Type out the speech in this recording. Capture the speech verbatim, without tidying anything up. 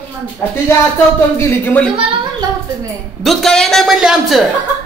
तिच्या आज चौथून गेली की म्हणली तुम्हाला म्हणलं होतं मी. दूध काय नाही म्हणले आमचं.